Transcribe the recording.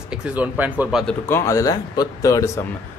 Exercise 1.4 பார்த்துட்டு இருக்கோம். அதில் இப்போ தேர்டு சம்.